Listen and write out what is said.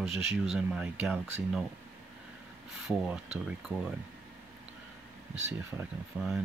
Was just using my Galaxy Note 4 to record. Let me see if I can find.